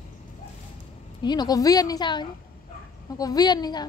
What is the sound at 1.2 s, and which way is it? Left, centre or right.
A woman's voice, centre.